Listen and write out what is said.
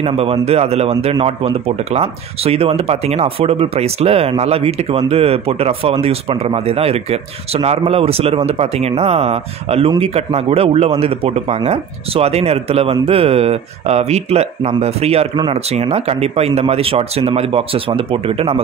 நம்ம வந்து அதில் வந்து நாட் வந்து போட்டுக்கலாம். ஸோ இது வந்து பார்த்திங்கன்னா அஃபோர்டபுள் ப்ரைஸில் நல்லா வீட்டுக்கு வந்து போட்டு ரஃபாக வந்து யூஸ் பண்ணுற மாதிரி தான் இருக்குது. ஸோ நார்மலாக ஒரு சிலர் வந்து பார்த்திங்கன்னா லுங்கி கட்டினா கூட உள்ளே வந்து இது போட்டுப்பாங்க. ஸோ அதே நேரத்தில் வந்து வீட்டில் நம்ம ஃப்ரீயாக இருக்கணும்னு நினச்சிங்கன்னா கண்டிப்பாக இந்த மாதிரி ஷார்ட்ஸ், இந்த மாதிரி பாக்ஸஸ் வந்து போட்டுக்கிட்டு நம்ம